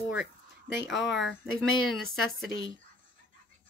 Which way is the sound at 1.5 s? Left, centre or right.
Left.